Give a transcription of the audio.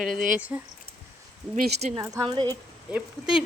ছেড়ে দিয়েছে। বৃষ্টি না থামলে একটুতেই।